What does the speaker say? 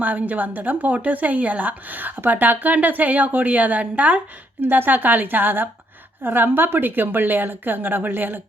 அவிஞ்சு வந்துடும், போட்டு செய்யலாம். அப்போ டக்குண்டு செய்யக்கூடியதென்றால் இந்த தக்காளி சாதம் ரொம்ப பிடிக்கும் பிள்ளைகளுக்கு, எங்களோட பிள்ளைகளுக்கு.